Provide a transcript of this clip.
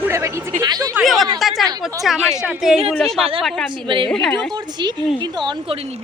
কি অত্যাচার করছে আমার সাথে এইগুলো সব কটা মিলে। ভিডিও করছি কিন্তু অন করিনি।